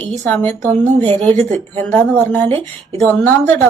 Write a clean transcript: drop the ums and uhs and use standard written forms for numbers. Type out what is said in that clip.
ഈ സമയത്തൊന്നും വരരുത്. എന്താന്ന് പറഞ്ഞാൽ ഇത് ഒന്നാമത്.